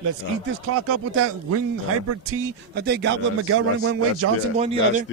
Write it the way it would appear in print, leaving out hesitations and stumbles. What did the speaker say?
Let's eat this clock up with that wing hybrid T that they got with Miguel running one way, Johnson going the other.